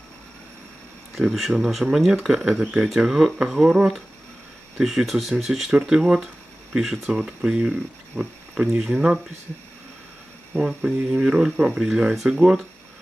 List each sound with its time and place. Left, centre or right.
1.1 s speech: centre
10.5 s speech: centre